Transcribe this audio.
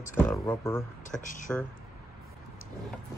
It's got a rubber texture.